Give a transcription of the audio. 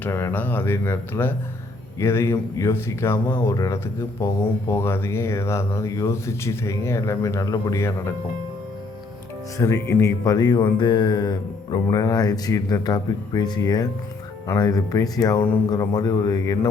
வேணாம். அதே நேரத்தில் எதையும் யோசிக்காமல் ஒரு இடத்துக்கு போகவும் போகாதீங்க. எதாக இருந்தாலும் யோசித்து செய்யுங்க, எல்லாமே நல்லபடியாக நடக்கும். சரி, இன்றைக்கி பதிவு வந்து ரொம்ப நேரம் ஆயிடுச்சு இந்த டாபிக் பேசிய. ஆனால் இது பேசி ஆகணுங்கிற மாதிரி ஒரு எண்ணம்.